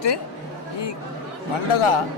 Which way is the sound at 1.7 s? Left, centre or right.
Left.